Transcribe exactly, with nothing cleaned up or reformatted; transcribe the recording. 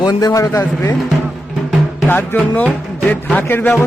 বন্দে ভারত আসবে, তার জন্য যে ঢাকের ব্যবস্থা।